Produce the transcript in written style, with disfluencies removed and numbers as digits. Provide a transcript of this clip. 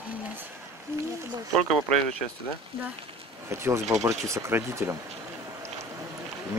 Нет. Только по проезжей части, да? Да. Хотелось бы обратиться к родителям.